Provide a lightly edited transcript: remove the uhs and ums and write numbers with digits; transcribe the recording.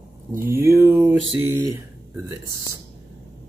You see this.